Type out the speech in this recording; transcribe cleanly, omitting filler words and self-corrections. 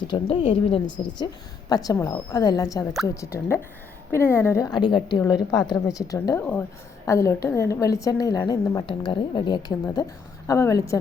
വെച്ചിട്ടുണ്ട്. എരിവിനനുസരിച്ച് പച്ചമുളകും അതെല്ലാം ചതച്ച് വെച്ചിട്ടുണ്ട്. പിന്നെ ഞാനൊരു അടികട്ടിയുള്ളൊരു പാത്രം വെച്ചിട്ടുണ്ട്. അതിലോട്ട് ഞാൻ വെളിച്ചെണ്ണയിലാണ് ഇന്ന് മട്ടൻ കറി റെഡിയാക്കുന്നത്. അപ്പോൾ വെളിച്ചെണ്ണ.